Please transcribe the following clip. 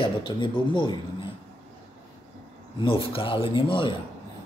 Bo to nie był mój, no nie? Nówka, ale nie moja.